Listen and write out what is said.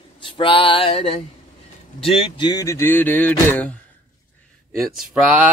It's Friday. Do, do, do, do, do, do. It's Friday.